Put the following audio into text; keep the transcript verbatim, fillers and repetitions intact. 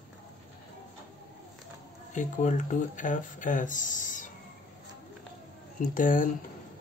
Equal to F S, then.